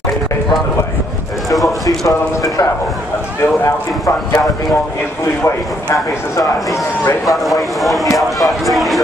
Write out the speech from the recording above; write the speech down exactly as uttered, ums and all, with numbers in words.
Red Runaway. They've still got two furlongs to travel, and still out in front galloping on is Blue Wave from Cafe Society. Red Runaway towards the outside.